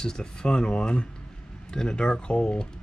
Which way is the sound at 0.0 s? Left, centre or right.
Centre.